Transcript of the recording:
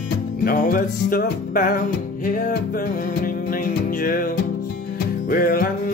And all that stuff about heaven and angels, well, I